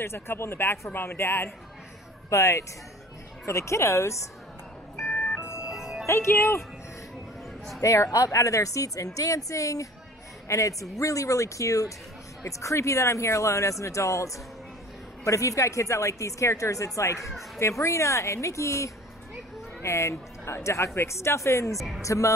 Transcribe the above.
There's a couple in the back for mom and dad, but for the kiddos, thank you. They are up out of their seats and dancing, and it's really, really cute. It's creepy that I'm here alone as an adult, but if you've got kids that like these characters, it's like Vampirina and Mickey and Doc McStuffins, Timon.